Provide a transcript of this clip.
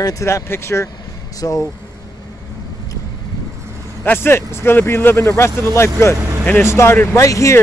Into that picture. So that's it. It's going to be living the rest of the life good. And it started right here.